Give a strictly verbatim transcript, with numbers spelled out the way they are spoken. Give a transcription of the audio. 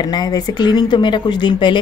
करना है। वैसे क्लीनिंग तो मेरा कुछ दिन पहले।